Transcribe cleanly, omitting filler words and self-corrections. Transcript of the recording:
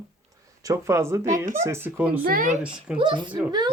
Çok fazla değil. Sesi konusunda bir sıkıntımız yok.